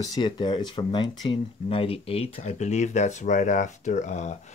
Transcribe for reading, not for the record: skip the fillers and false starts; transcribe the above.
See it there. It's from 1998. I believe that's right after